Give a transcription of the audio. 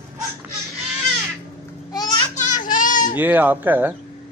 ये आपका है।